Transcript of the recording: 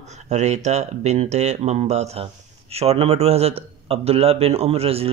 रेता बिनते मम्बा था। Short number 2 हज़रत अब्दुल्ला बिन उमर रज़ी।